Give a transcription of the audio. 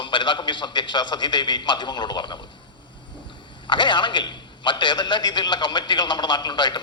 വനിതാ കമ്മീഷൻ അധ്യക്ഷ സതീദേവി മാധ്യമങ്ങളോട് പറഞ്ഞത്. അങ്ങനെയാണെങ്കിൽ മറ്റേതെല്ലാം രീതിയിലുള്ള കമ്മിറ്റികൾ നമ്മുടെ നാട്ടിലുണ്ടായിട്ടുണ്ട്.